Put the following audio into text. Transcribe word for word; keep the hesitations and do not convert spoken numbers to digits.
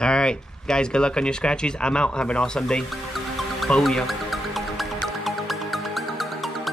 All right, guys, good luck on your scratchies. I'm out. Have an awesome day. Booyah.